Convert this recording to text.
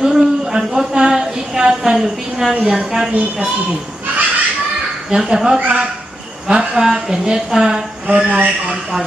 Seluruh anggota IKA Tanjung Pinang yang kami kasihi. Yang terhormat Bapak Pendeta Ronald.